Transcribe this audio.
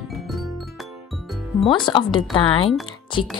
Most of the time, chicken